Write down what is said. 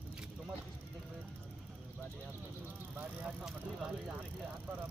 তোমার দৃষ্টি দেখবে। বাড়ি হাত। বাড়ি হাত। বাড়ি হাত।